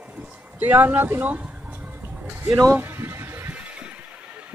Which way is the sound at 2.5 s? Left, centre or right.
Right.